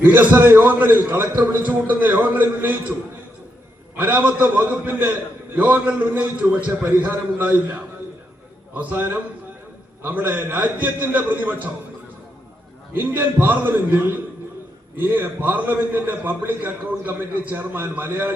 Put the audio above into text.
വികസന യോഗങ്ങളിൽ, കളക്ടർ വിളിച്ചുകൂട്ടുന്ന യോഗങ്ങളിൽ ഉന്നയിച്ചു, മരാമത്ത് വകുപ്പിന്റെ യോഗങ്ങളിൽ ഉന്നയിച്ചു. പക്ഷെ പരിഹാരമുണ്ടായില്ല. അവസാനം നമ്മുടെ രാജ്യത്തിന്റെ പ്രതിപക്ഷം ഇന്ത്യൻ പാർലമെന്റിൽ, ഈ പാർലമെന്റിന്റെ public account committee chairman Malayali.